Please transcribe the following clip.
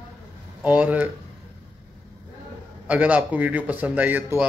और अगर आपको वीडियो पसंद आई है तो आप।